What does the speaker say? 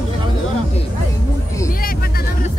Mire, el pantalón.